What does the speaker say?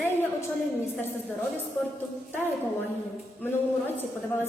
Я очолюю Міністерство здоров'я, спорту та екології. В минулому році подавалася.